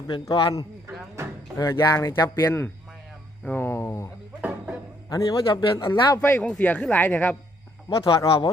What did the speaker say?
เป็นก้อน เออยางนี่จะเป็น โอ้ อันนี้ว่าจะเป็นอันล่าวไฟของเสียขึ้นหลายเนี่ยครับมาถอดออกบ่